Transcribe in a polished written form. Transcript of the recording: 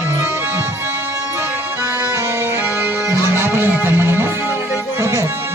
ఆపలేము sir మనము. Okay.